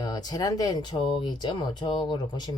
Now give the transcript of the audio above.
재란된 촉 2.5촉으로 보시면.